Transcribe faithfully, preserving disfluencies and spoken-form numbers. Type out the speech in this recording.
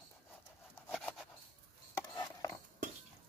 (no speech)